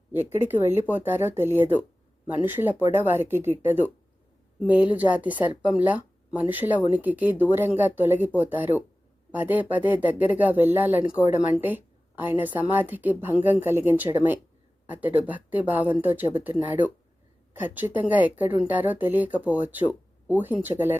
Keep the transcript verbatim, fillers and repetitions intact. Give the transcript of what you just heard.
ఎక్కడికి వెళ్ళిపోతారో తెలియదు. మనుషుల పొడ వారికి గిట్టదు. మేలుజాతి సర్పంలా మనుషుల ఉనికికి దూరంగా తొలగిపోతారు. పదే పదే దగ్గరగా వెళ్ళాలనుకోవడం అంటే ఆయన సమాధికి భంగం కలిగించడమే. అతడు భక్తి భావంతో చెబుతున్నాడు. ఖచ్చితంగా ఎక్కడుంటారో తెలియకపోవచ్చు, ఊహించగలరా?